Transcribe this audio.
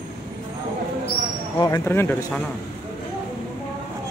Oh, enternya dari sana.